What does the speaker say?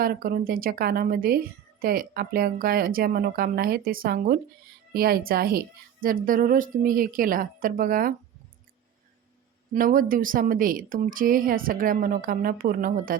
करून त्यांच्या कानामध्ये ते आपल्या ज्या मनोकामना आहे ते सांगून यायचं आहे. जर दररोज तुम्ही हे केला तर बघा 90 दिवसामध्ये तुमचे ह्या सगळ्या मनोकामना पूर्ण होतात.